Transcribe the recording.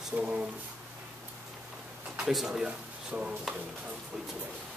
So basically, yeah. So 42.